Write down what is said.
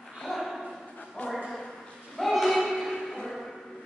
Come on. Over. Moby! Over.